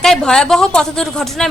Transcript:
এলাকায় ভয়াবহ পথ দুর্ঘটনায়।